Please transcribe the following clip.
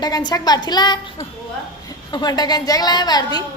બટાકાનું શાક બહારથી લાયા? બટાકાનું શાક લાયા બહારથી?